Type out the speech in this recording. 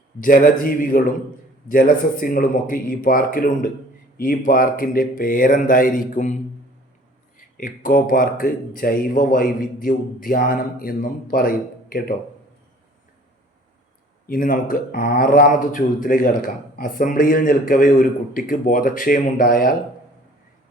ജലജീവികളും ജലസസ്യങ്ങളുമൊക്കെ ഈ പാർക്കിലുണ്ട്. ഈ പാർക്കിൻ്റെ പേരെന്തായിരിക്കും? എക്കോ പാർക്ക്, ജൈവ വൈവിധ്യ ഉദ്യാനം എന്നും പറയും കേട്ടോ. ഇനി നമുക്ക് ആറാമത്തെ ചോദ്യത്തിലേക്ക് കടക്കാം. അസംബ്ലിയിൽ നിൽക്കവേ ഒരു കുട്ടിക്ക് ബോധക്ഷയമുണ്ടായാൽ.